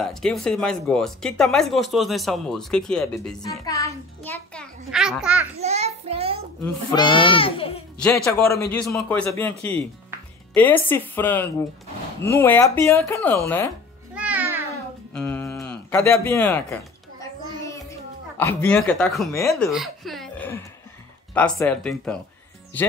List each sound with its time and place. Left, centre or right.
0.0 s speech: centre
3.6 s a child's voice: centre
5.6 s child singing: right
6.6 s speech: centre
8.0 s speech: centre
14.1 s music: centre
15.1 s a sound: centre
18.4 s speech: centre